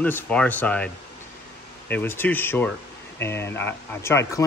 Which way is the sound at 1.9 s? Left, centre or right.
Centre.